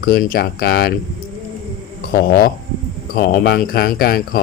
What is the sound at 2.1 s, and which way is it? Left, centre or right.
Speech, left.